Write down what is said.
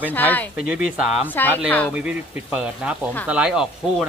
เป็น Type เป็น USB 3 ใช่ ชาร์จเร็ว ค่ะ มีวิธีปิดเปิดนะครับผม ค่ะ สไลด์ออกคู่